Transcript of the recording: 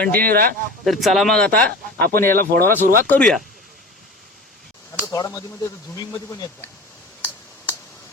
Continue राहा. तर चला मग, आता आपण याला फोडायला सुरुवात करूया. आता थोडा मध्ये मध्ये झुमिंग मध्ये पण येत जा.